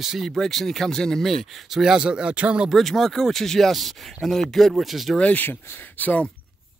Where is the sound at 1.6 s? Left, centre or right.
Centre.